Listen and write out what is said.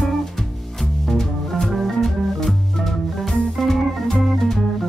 (no speech)